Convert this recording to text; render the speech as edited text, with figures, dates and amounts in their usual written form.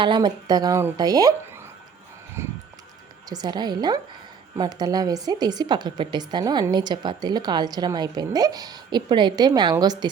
చాలా మెత్తగా ఉంటాయి. చూసారా, ఇలా మడతలా వేసి తీసి పక్కకు పెట్టేస్తాను. అన్ని చపాతీలు కాల్చడం అయిపోయింది. ఇప్పుడైతే మ్యాంగోస్.